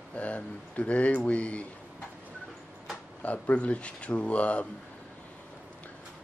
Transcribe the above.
And today we are privileged to